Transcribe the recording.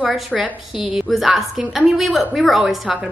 Our trip, he was asking, I mean, we were always talking